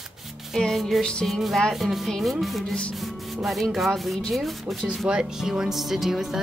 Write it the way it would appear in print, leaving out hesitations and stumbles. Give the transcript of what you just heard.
And you're seeing that in a painting. You're just letting God lead you, which is what He wants to do with us.